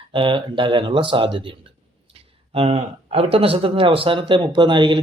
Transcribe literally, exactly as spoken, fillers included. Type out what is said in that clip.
ഉണ്ടാകാനുള്ള സാധ്യതയുണ്ട്. അവിട്ട നക്ഷത്രത്തിന്റെ അവസാനത്തെ മുപ്പത് നാഴികയിൽ.